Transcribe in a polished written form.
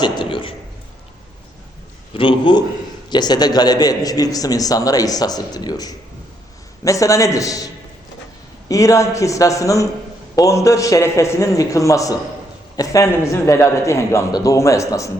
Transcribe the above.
Ettiriyor. Ruhu cesede galebe etmiş bir kısım insanlara ihsas ettiriyor. Mesela nedir? İran Kisrası'nın 14 şerefesinin yıkılması. Efendimizin veladeti hengamında, doğumu esnasında.